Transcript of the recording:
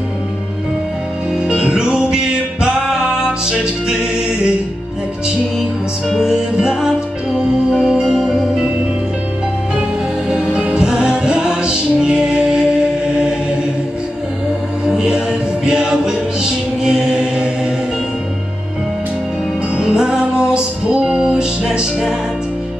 Lubię patrzeć, gdy tak cicho spływa w dół. Pada śnieg, jak w białym śnie. Mamo, spójrz na świat.